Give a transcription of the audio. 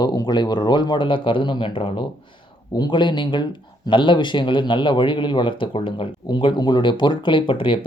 உங்களை ஒரு ரோல் மாடலாக கருதணும் என்றாலோ, உங்களை நீங்கள் நல்ல விஷயங்களில் நல்ல வழிகளில் வளர்த்து கொள்ளுங்கள். உங்களுடைய பொருட்களை பற்றிய.